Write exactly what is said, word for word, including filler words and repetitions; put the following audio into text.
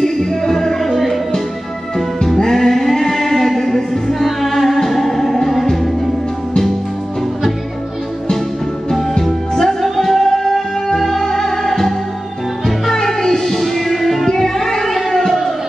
Go and have a good time. So I miss you, dear, I know.